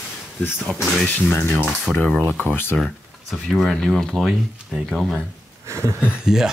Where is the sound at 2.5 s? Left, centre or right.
Left.